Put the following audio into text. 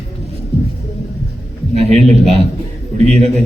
ನಾ ಹೇಳಿಲ್ವಾ, ಹುಡುಗಿ ಇರೋದೇ.